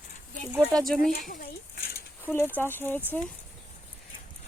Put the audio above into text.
গোটা জমি ফুলের চাষ হয়েছে।